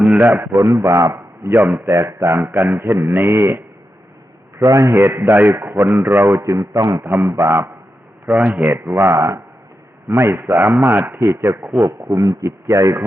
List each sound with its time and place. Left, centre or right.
0.0 s a man's voice: right
1.5 s a man's voice: right
1.9 s a man's voice: right
2.2 s a man's voice: right
4.6 s a man's voice: right
4.9 s a man's voice: right
7.0 s a man's voice: right
7.3 s a man's voice: right
8.3 s a man's voice: right